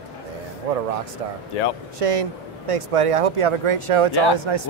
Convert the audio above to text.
Man, what a rock star. Yep. Shane, thanks, buddy. I hope you have a great show. It's always nice.